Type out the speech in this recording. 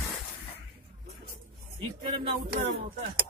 Жигиттер, мына утуп берем болду.